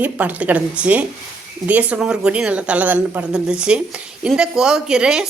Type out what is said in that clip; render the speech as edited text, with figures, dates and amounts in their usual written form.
படுத்து கிடந்துச்சு. தேசமாக ஒரு கொடி நல்லா தலை தலைன்னு பறந்துருந்துச்சு. இந்த கோவக்கீரை.